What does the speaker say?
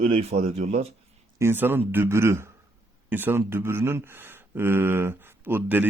Öyle ifade ediyorlar. İnsanın dübürü, insanın dübürünün o deli.